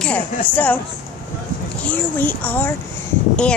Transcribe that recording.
Okay, so here we are in.